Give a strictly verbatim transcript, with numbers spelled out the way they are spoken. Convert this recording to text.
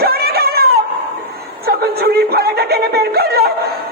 সরে গেল। যখন ছুরির ফলাটা টেনে বের করলো।